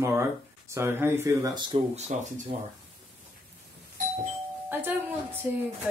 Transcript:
Tomorrow. So how are you feeling about school starting tomorrow? I don't want to go.